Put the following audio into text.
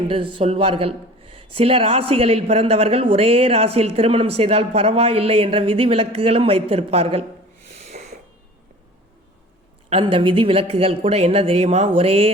என்று சொல்வார்கள். சில ராசிகளில் பிறந்தவர்கள் ஒரே ராசியில் திருமணம் செய்தால் பரவாயில்லை என்ற விதிவிலக்குகளும் வைத்திருப்பார்கள். அந்த விதி விலக்குகள் கூட என்ன தெரியுமா? ஒரே